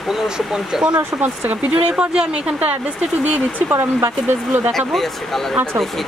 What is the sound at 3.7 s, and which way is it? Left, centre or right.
Speech, right.